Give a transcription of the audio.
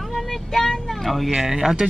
I want McDonald's. Oh yeah, I did.